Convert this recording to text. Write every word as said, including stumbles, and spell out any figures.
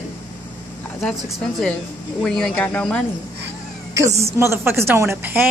That's expensive when you ain't got no money. 'Cause motherfuckers don't wanna pay.